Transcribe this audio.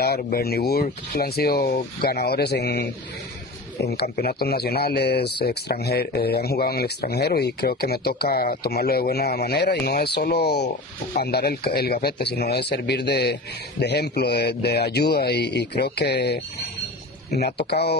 Bernie Burke, han sido ganadores en campeonatos nacionales, han jugado en el extranjero y creo que me toca tomarlo de buena manera. Y no es solo andar el gafete, sino es servir de ejemplo, de ayuda y creo que me ha tocado.